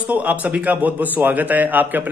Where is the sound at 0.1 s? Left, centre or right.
Right.